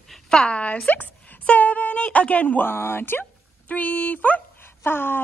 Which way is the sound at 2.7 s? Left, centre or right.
Left.